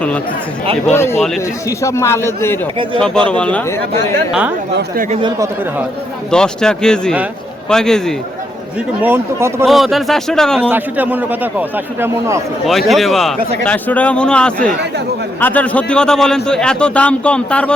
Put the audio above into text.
লাগতেছে এই বড় কোয়ালিটি। সেসব মালের যে এরকম। সব বড় মাল না? হ্যাঁ। 10 টাকা কেজি হলে কত করে হয়? 10 টাকা কেজি। কয় কেজি? মন তো কত করে? ও, তাহলে 400 টাকা মন। 400 টাকা মনের কথা কও, 400 টাকা মন আছে। কয় কি রে বা, 400 টাকা মনও আছে। আচ্ছা, সত্যি কথা বলেন তো, এত দাম কম তারপর।